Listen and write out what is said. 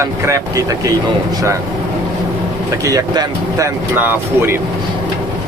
Крепкий такий, ну, ще такий, як тент на фурі.